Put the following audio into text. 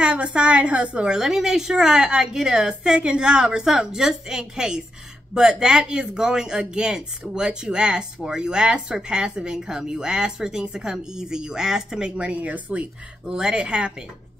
Have a side hustle, or let me make sure I get a second job or something just in case. But that is going against what you asked for. You asked for passive income. You asked for things to come easy. You asked to make money in your sleep. Let it happen.